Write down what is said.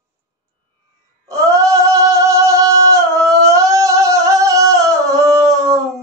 ओ।